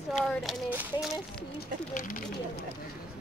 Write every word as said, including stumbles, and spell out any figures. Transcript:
Starred in a famous YouTube video.